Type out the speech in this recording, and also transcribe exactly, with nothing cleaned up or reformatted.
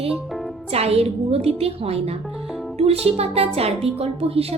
চায়ের গুঁড়ো দিতে হয় না। তুলসী পাতা চার বিকল্প হিসাবে।